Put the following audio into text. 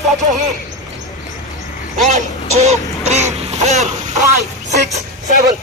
Here. 1, 2, 3, 4, 5, 6, 7.